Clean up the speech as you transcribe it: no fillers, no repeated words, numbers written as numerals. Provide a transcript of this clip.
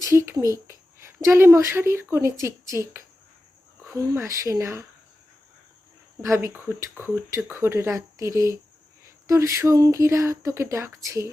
ঝিকমিক, জলে মশারির কোণে চিকচিক, ঘুম আসে না। ভাবি খুট খুট ঘোর রাত্রিরে তোর সঙ্গীরা তোকে ডাকছে।